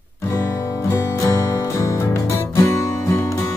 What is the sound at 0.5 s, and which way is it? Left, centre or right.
Music, left.